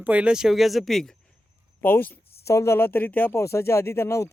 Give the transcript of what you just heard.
पहिलं शेवग्याचं पीक पाऊस चालू झाला तरी त्या पावसाच्या आधी त्यांना.